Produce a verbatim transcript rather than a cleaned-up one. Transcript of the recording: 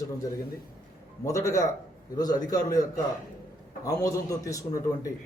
జరిగింది. మొదటగా ఈరోజు అధికారుల యొక్క ఆమోదంతో తీసుకున్నటువంటి.